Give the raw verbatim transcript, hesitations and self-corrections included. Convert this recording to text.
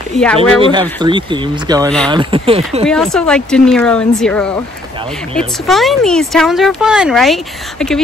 Maybe Yeah, where we have three themes going on. We also like De Niro and Zero. Yeah, I like It's fun. These towns are fun, right? Like if